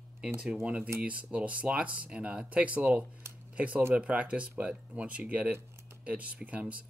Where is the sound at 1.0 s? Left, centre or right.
Centre.